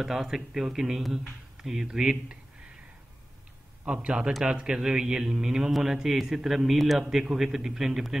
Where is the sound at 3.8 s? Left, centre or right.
Centre.